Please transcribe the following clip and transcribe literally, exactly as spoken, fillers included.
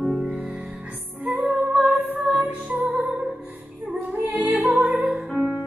I stare at my reflection in the mirror.